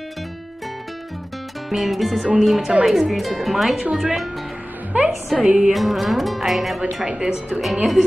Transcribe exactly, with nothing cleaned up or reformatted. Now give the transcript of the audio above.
I mean, this is only macam my experience with my children. Hi sayang. I never tried this to any other.